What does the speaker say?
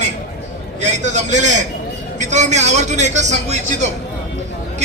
या इथं जमलेले आहेत. मित्रांनो, मी आवर्जून एकच सांगू इच्छितो.